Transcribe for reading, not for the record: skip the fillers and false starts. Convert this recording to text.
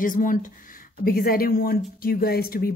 Because I didn't want you guys to be